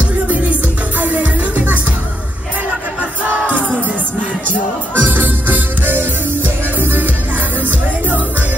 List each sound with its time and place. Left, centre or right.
0.3 s music: right
4.5 s music: right